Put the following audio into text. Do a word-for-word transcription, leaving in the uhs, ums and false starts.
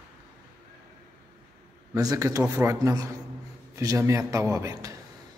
مازال كيتوفروا عندنا في جميع الطوابق.